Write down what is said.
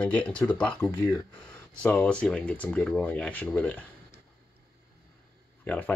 And get into the Bakugear. So let's see if I can get some good rolling action with it. Gotta find